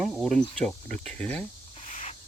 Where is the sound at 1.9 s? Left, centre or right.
Left.